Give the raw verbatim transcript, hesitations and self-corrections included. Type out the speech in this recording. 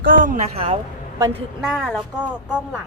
กล้องนะคะ บันทึกหน้าแล้วก็กล้องหลัง